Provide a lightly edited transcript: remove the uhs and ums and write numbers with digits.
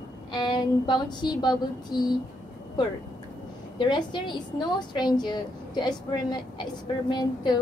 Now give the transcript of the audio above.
and bouncy bubble tea pearl. The restaurant is no stranger to experimental.